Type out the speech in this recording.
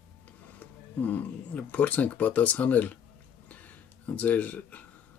Փորձենք պատասխանել ձեր։